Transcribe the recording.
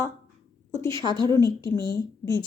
অতি সাধারণ একটি মেয়ে।